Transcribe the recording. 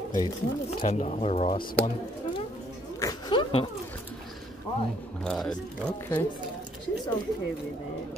A $10 Ross one? Okay. She's okay with it.